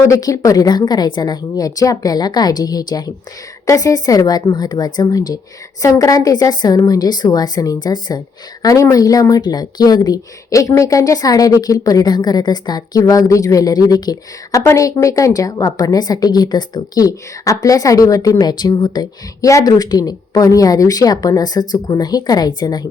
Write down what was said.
देखील परिधान करायचा नाही, याची आपल्याला काळजी घ्यायची आहे. तसेच सर्वात महत्त्वाचं म्हणजे संक्रांतीचा सण म्हणजे सुवासिनींचा सण आणि महिला म्हटलं की अगदी एकमेकांच्या साड्या देखील परिधान करत असतात किंवा अगदी ज्वेलरी देखील आपण एकमेकांच्या वापरण्यासाठी घेत असतो की आपल्या साडीवरती मॅचिंग होतंय या दृष्टीने. पण या दिवशी आपण असं चुकूनही करायचं नाही.